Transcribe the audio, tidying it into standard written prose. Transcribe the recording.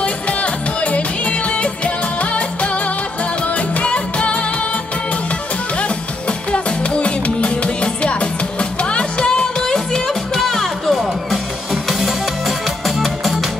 Здравствуй, милый зять, пожалуйте в хату. Здравствуй, милый зять, пожалуйте в хату.